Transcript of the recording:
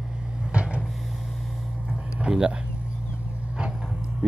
Ila.